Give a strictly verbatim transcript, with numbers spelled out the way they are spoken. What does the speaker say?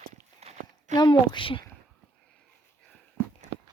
Намокші.